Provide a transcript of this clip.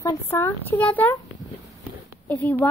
Fun song together. If you want.